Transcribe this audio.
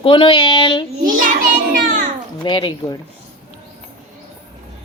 કોનો L? Very good.